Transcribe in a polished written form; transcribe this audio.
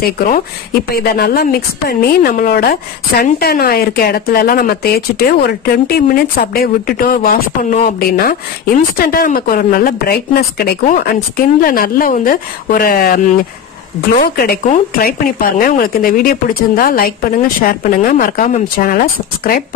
சேர்க்கிறோம். இப்போ இதை நல்லா மிக்ஸ் பண்ணி நம்மளோட சன்டேன் ஆயிருக்க இடத்துல எல்லாம் நம்ம தேய்ச்சிட்டு ஒரு 20 மினிட்ஸ் அப்படியே விட்டுட்டோம் வாஷ் பண்ணோம் அப்படின்னா இன்ஸ்டன்டா நமக்கு ஒரு நல்ல பிரைட்னஸ் கிடைக்கும். அண்ட் ஸ்கின்ல நல்ல வந்து ஒரு க்ளோ கிடைக்கும். ட்ரை பண்ணி பாருங்க. உங்களுக்கு இந்த வீடியோ பிடிச்சிருந்தா லைக் பண்ணுங்க, ஷேர் பண்ணுங்க. மறக்காம நம்ம சேனலை சப்ஸ்கிரைப்.